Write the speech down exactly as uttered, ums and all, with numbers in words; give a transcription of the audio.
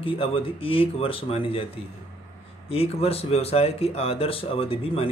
की अवधि एक वर्ष मानी जाती है। एक वर्ष व्यवसाय की आदर्श अवधि भी मानी।